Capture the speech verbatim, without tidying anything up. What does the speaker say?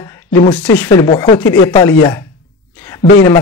لمستشفى البحوث الإيطالية، بينما.